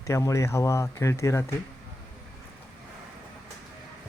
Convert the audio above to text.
त्यामुळे हवा खेळती राहते.